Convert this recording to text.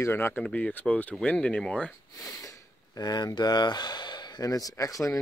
Are not going to be exposed to wind anymore, and it's excellent.